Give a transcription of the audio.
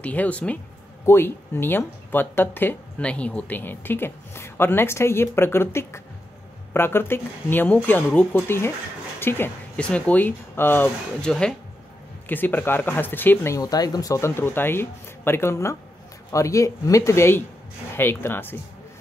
है, उसमें कोई नियम व तथ्य नहीं होते हैं, ठीक है। और नेक्स्ट है ये प्राकृतिक नियमों के अनुरूप होती है, ठीक है। इसमें कोई जो है किसी प्रकार का हस्तक्षेप नहीं होता है, एकदम स्वतंत्र होता है ये परिकल्पना, और ये मितव्ययी है एक तरह से।